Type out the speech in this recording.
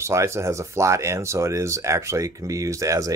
Slice. It has a flat end, so it is actually can be used as